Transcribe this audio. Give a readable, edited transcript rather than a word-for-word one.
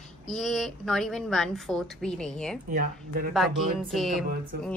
ये not even 1/4 भी नहीं है. Yeah, there are बाकी इनके.